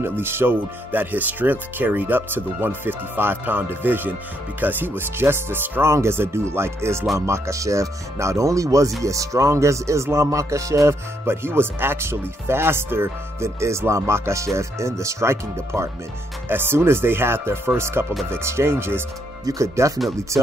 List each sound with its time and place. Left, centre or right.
0.0 s speech: right
19.4 s speech: right